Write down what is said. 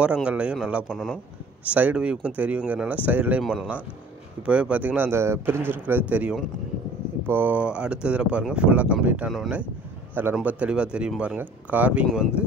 ஓரங்கள்லையும் நல்லா பண்ணணும். சைடு வியூக்கும் தெரியுங்கிறனால சைட்லேயும் பண்ணலாம். இப்போவே பார்த்திங்கன்னா அந்த பிரிஞ்சிருக்கிறது தெரியும். இப்போது அடுத்ததில் பாருங்கள், ஃபுல்லாக கம்ப்ளீட் ஆனவுடனே அதில் ரொம்ப தெளிவாக தெரியும் பாருங்கள். கார்விங் வந்து.